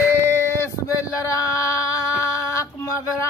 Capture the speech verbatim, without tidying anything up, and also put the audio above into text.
Bellerak.